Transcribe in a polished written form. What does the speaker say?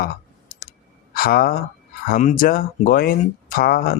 হা হামজা গয়েন ফা।